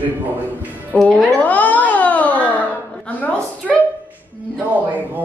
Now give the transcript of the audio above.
Joven. ¡Oh! ¿A Meryl Streep? No. Joven.